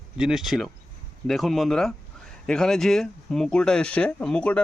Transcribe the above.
জিনিস ছিল। দেখুন বন্ধুরা, এখানে যে মুকুলটা এসছে, মুকুলটা।